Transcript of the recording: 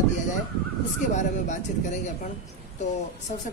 दिया जाए, उसके बारे में बातचीत करेंगे अपन। तो सबसे